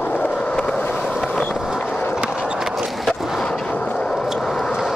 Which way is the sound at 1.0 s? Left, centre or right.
Centre.